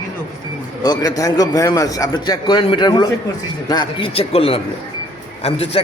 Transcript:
Okay, thank you very much. আপনি check করেন মিটারগুলো। Check করছি। না, কি চেক করলেন আপনি? আমি তো চেক।